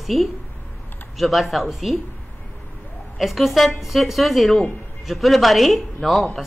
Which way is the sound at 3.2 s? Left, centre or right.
Centre.